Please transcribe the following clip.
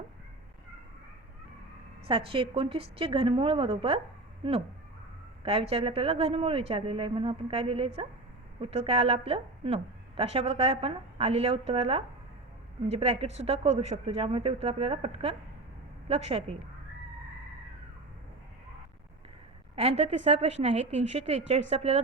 729चे घनमूळ बरोबर 9. काय विचारलं आपल्याला? घनमूळ विचारलेलं आहे, म्हणून आपण काय लिहिलं याचं उत्तर काय आलं आपलं? 9. तर अशा प्रकारे आपण आलेल्या उत्तराला म्हणजे ब्रॅकेटसुद्धा करू शकतो, ज्यामुळे ते उत्तर आपल्याला पटकन लक्षात येईल. यानंतर तिसरा प्रश्न आहे 343 आपल्याला.